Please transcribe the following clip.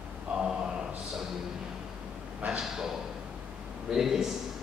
Or some magical abilities.